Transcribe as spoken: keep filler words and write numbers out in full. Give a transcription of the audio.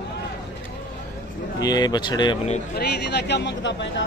ये बछड़े अपने। क्या मंगता?